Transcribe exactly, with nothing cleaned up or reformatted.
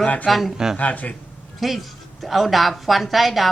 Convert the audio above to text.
กัน ข้าศึก ที่เอาดาบฟันซ้ายดาบ